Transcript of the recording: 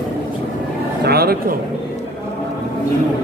تعاركوا.